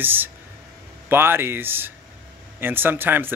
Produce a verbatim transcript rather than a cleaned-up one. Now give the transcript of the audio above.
Bodies and sometimes the